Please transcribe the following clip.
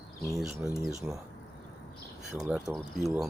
Ніжно-ніжно, фіолетово-білого.